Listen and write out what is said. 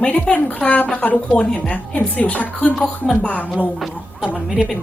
ไม่ได้เป็นคราบนะคะทุกคนเห็นไหมเห็นสิวชัดขึ้นก็คือมันบางลงเนาะแต่มันไม่ได้เป็น